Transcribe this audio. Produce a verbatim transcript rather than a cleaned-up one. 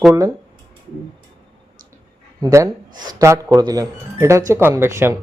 করলেন, then start করে দিলেন। এটা হচ্ছে কনভেকশন।